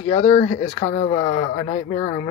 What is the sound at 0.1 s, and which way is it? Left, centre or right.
Speech, centre.